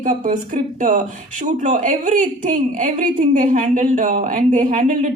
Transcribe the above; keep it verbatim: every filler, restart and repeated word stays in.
Makeup, script, షూట్లో everything everything they handled and they handled it.